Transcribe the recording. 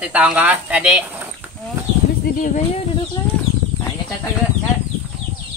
Di tonggoh tadi. Oh, geus di dieu bae duduk lah. Ayo kata.